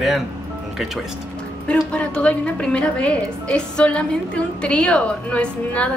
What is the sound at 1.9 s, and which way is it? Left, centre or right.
A woman's voice, centre.